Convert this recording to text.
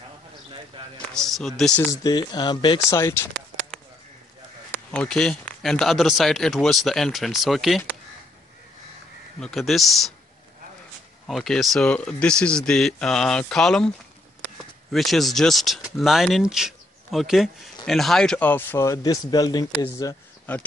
So this is the back side. Okay, and the other side it was the entrance. Okay, look at this. Okay, so this is the column, which is just 9 inch. Okay, and height of this building is